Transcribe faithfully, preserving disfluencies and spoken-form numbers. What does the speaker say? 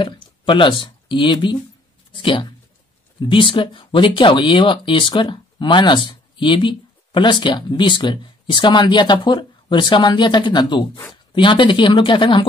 Plus A B क्या B square, वो देखिए क्या होगा, a a square minus A B plus क्या बी स्क्वायर। इसका मान दिया था फोर और इसका मान दिया था कितना दो। तो यहाँ पे देखिए हम लोग क्या करेंगे, हमको।